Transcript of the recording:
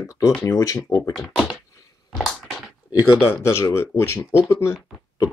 Кто не очень опытен. И когда даже вы очень опытны, то